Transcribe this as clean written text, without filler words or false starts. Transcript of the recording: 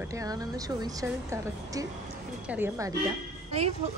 എവിടെയാണെന്ന് ചോദിച്ചാൽ കറക്റ്റ് എനിക്കറിയാൻ പാടില്ല. ഈ.